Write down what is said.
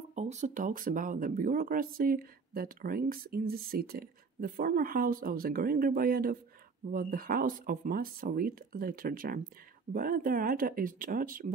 Also talks about the bureaucracy that reigns in the city. The former house of the Great Griboyedov was the house of mass Soviet literature, where the writer is judged.